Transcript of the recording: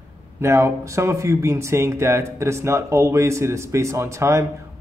Now, some of you have been saying that it is not always, it is based on time.